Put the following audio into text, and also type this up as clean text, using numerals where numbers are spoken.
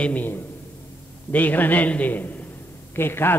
Dei granelli che cadono.